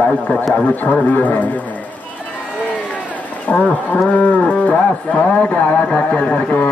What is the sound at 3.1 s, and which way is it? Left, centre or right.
Cattle, left.